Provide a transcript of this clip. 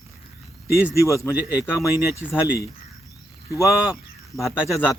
30 दिवस म्हणजे एका महिन्याची झाली किंवा भाताच्या जाती.